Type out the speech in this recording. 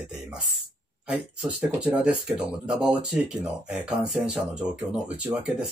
ています。はい。そしてこちらですけども、ダバオ地域の感染者の状況の内訳です。